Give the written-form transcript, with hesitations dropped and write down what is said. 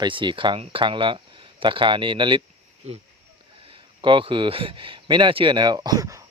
ไปสี่ครั้ง ครั้งละราคานี่นลิต ก็คือ ไม่น่าเชื่อนะครับ